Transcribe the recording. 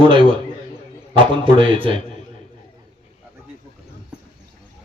Driver, आपण पुढे यायचंय.